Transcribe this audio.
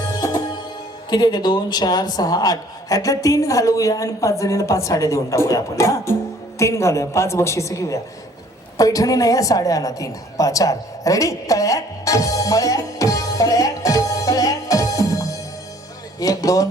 किती येते? 2, 4, 6, 8. ह्यातले तीन घालवूया आणि पाच जणीला पाच साड्या देऊन टाकूया आपण. हा, तीन घालूया, पाच बक्षीस घेऊया. पैठणी नाही आहे, साड्या आणा. तीन, पाच, चार. रेडी? तळ्यात मळ्यात तळ्यात तळ्यात. एक, दोन.